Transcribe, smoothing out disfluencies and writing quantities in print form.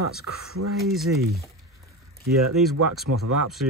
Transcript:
That's crazy. Yeah, these wax moth have absolutely